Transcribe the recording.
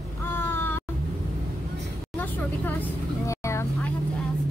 Not sure because I have to ask.